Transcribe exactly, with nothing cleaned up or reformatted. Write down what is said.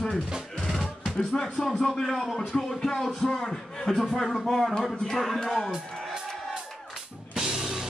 This next song's on the album. It's called Coward's Throne. It's a favorite of mine. I hope it's a favorite of yours.